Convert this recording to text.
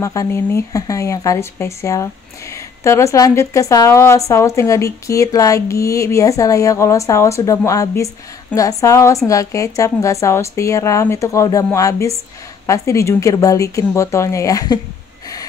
Makan ini yang kari spesial. Terus lanjut ke saus, saus tinggal dikit lagi. Biasalah ya kalau saus sudah mau habis, nggak saus, nggak kecap, nggak saus tiram, itu kalau udah mau habis pasti dijungkir balikin botolnya ya.